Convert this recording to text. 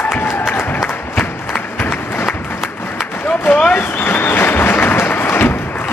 Go, boys!